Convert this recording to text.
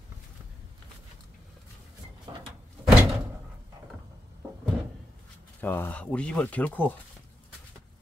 자, 우리 집을 결코.